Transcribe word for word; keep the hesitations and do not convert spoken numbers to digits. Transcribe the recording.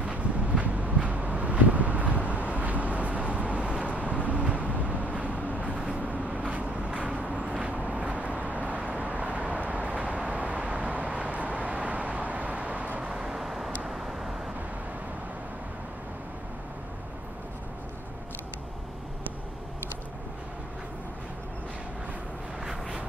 (no speech)